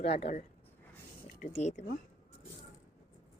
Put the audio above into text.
ডাল একটু দিয়ে দেবো।